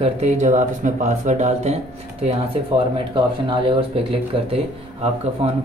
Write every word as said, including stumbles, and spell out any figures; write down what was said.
करते ही जब आप इसमें पासवर्ड डालते हैं तो यहाँ से फॉर्मेट का ऑप्शन आ जाएगा और उस पर क्लिक करते ही आपका फ़ोन।